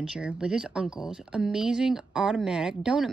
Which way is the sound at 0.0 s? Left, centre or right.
Centre.